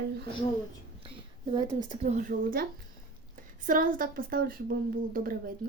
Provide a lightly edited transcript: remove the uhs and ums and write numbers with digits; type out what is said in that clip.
Жолудь. Давайте наступного жолудя. Сразу так поставлю, щоб вам було добре видно.